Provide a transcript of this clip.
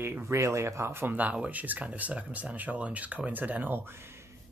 Really, apart from that, which is kind of circumstantial and just coincidental.